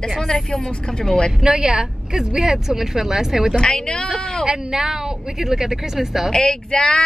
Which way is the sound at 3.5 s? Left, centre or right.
Left.